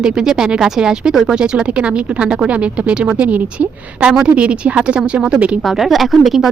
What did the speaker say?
দেখবেন যে প্যানের গা ছেড়ে আসবে। তো ওই পর্যায়ে চুলা থেকে নামিয়ে একটু ঠান্ডা করে আমি একটা প্লেটের মধ্যে নিয়ে নিচ্ছি। তার মধ্যে দিয়ে দিচ্ছি হাফ চা চামচের মতো বেকিং পাউডার। তো এখন বেকিং